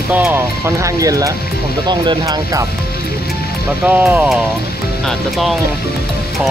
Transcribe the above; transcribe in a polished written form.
ก็ค่อนข้างเย็นแล้ว ผมจะต้องเดินทางกลับ แล้วก็ อาจจะต้อง ขอ